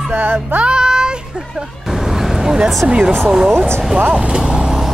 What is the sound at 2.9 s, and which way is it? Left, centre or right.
Speech, right.